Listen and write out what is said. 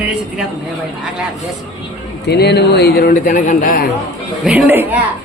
తినే నువ్వు ఇది రెండు తినకుండా. రెండు.